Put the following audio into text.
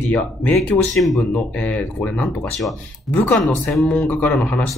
ディア、明鏡新聞の、これなんとか氏は、武漢の専門家からの話。